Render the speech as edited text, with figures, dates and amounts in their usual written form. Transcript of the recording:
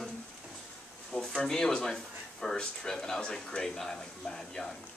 Well, for me, it was my first trip, and I was like grade 9, like mad young.